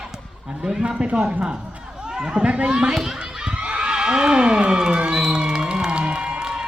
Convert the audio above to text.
Under ข้ามไปก่อนค่ะ แล้วคุณแม็กได้อีกไหม โอ้โหค่ะ